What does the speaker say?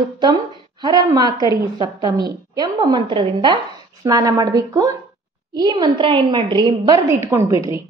ಯುಕ್ತಂ ಹರ ಮಾಕರಿ ಸಪ್ತಮಿ ಎಂಬ ಮಂತ್ರದಿಂದ ಸ್ನಾನ ಮಾಡಬೇಕು. ಈ ಮಂತ್ರ ಏನು ಮಾಡ್ರಿ, ಬರೆದು ಇಟ್ಕೊಂಡು ಬಿಡ್ರಿ.